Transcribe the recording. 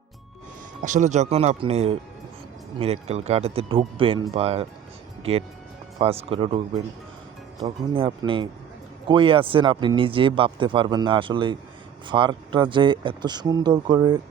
আসলে যখন আপনি মিরাক্কেল গার্ডেতে ঢুকবেন বা গেট পাস করে ঢুকবেন, তখনই আপনি কই আছেন আপনি নিজেই ভাবতে পারবেন না। আসলে পার্কটা যে এত সুন্দর করে।